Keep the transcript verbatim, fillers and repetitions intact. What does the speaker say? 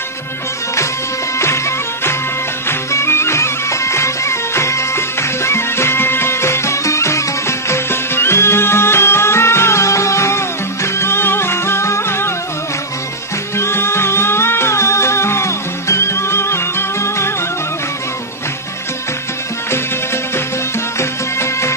(no speech)